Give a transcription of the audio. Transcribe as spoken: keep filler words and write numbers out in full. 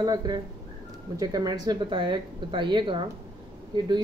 लग रहा है? मुझे कमेंट्स में बताया बताइएगा कि डू।